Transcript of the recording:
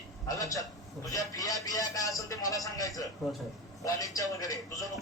आलं लक्षात? तुझ्या फिया बिया काय असेल ते मला सांगायचं. हो साहेब. कॉलेजच्या वगैरे तुझं.